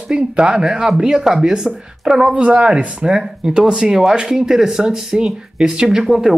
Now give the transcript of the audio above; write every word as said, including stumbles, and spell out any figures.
Tentar, né, abrir a cabeça para novos ares, né? Então, assim, eu acho que é interessante, sim, esse tipo de conteúdo.